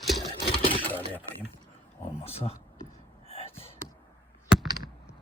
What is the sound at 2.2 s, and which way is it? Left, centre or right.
Speech, left.